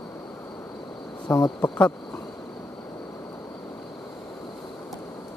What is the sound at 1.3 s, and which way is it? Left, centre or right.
Speech, left.